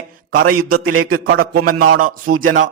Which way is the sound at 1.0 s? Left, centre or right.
Right.